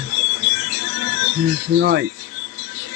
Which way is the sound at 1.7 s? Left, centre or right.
Right.